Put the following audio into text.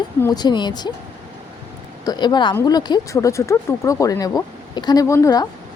মুছে নিয়েছি। তো এবার আমগুলোকে ছোট ছোট টুকরো করে নেব। এখানে বন্ধুরা।